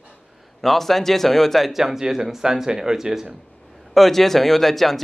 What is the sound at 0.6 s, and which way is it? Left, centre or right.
Speech, centre.